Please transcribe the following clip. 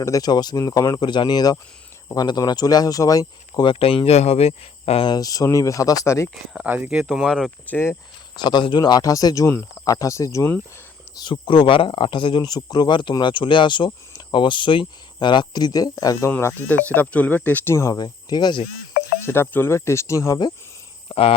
দেখছো অবশ্যই কিন্তু কমেন্ট করে জানিয়ে দাও। ওখানে তোমরা চলে আসো সবাই, খুব একটা এনজয় হবে। শনি 27 তারিখ, আজকে তোমার হচ্ছে 27শে জুন, 28শে জুন, 28শে জুন শুক্রবার, 28শে জুন শুক্রবার তোমরা চলে আসো অবশ্যই। রাত্রিতে, একদম রাত্রিতে সেট চলবে, টেস্টিং হবে, ঠিক আছে? সেট চলবে, টেস্টিং হবে।